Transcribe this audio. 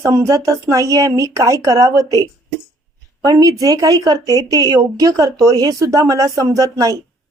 समजतच नाहीये मी काय करावं ते. पण मी जे काही करते ते योग्य करतो हे सुद्धा मला समजत नाही.